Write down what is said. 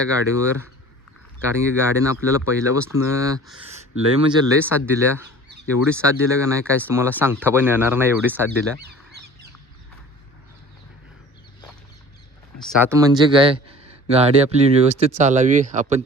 गाडीवर, कारण की गाडीनं आपल्याला पहिल्यापासून लय म्हणजे लय साथ दिल्या. एवढी साथ दिल्या का नाही काय तुम्हाला सांगता पण येणार नाही, एवढी साथ दिल्या. साथ म्हणजे काय, गाडी आपली व्यवस्थित चालावी आपण.